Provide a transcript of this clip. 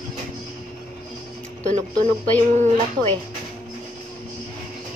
Tunog-tunog pa yung lato eh.